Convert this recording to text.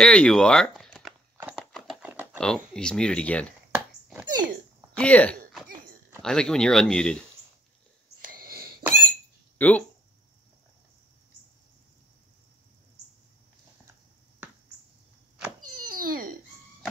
There you are. Oh, he's muted again. Yeah. I like it when you're unmuted. Ooh.